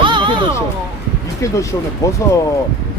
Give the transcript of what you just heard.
이게 더 시원해. 이게 더 시원해. 벗어.